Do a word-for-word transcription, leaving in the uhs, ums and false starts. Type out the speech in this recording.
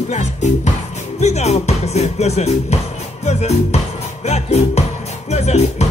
Flash. Pitää olla pikkasen plösö, plösö, räkylä, plösö.